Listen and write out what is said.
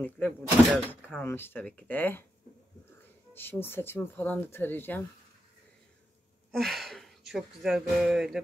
Burada biraz kalmış tabii ki de. Şimdi saçımı falan da tarayacağım. Çok güzel böyle.